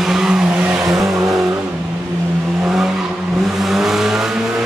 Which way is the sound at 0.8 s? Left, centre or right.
Right.